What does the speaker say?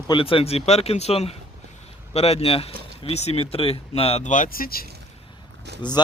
По ліцензії Перкінсон. Передня 8,3 на 20.